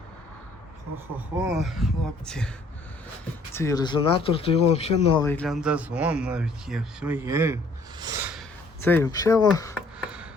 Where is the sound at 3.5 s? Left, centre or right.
Centre.